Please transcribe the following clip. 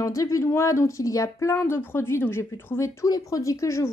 En début de mois, donc il y a plein de produits, donc j'ai pu trouver tous les produits que je